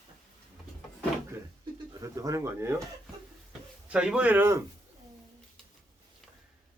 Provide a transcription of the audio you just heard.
그래. 아, 절대 화낸 거 아니에요? 자, 이번에는.